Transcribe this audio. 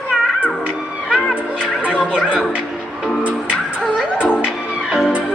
อยู่ข้างบนด้วย